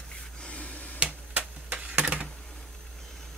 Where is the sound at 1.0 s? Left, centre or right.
Right.